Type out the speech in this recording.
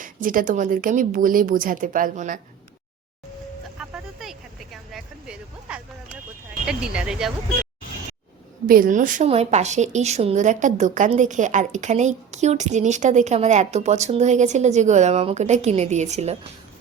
যেটা তোমাদেরকে আমি বলে বোঝাতে পারবো না। তো আপাতত এখান থেকে আমরা এখন বেরোবো, তারপর আমরা কোথাও একটা ডিনারে যাবো। বেরোনোর সময় পাশে এই সুন্দর একটা দোকান দেখে আর এখানে এই কিউট জিনিসটা দেখে আমার এত পছন্দ হয়ে গেছিলো যে গৌরব আমাকে ওটা কিনে দিয়েছিল।